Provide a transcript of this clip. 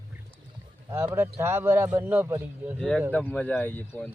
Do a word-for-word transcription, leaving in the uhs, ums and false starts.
આપણે થા બરાબર ન પડી ગયો, શું એકદમ મજા આવી ગઈ. ફોન.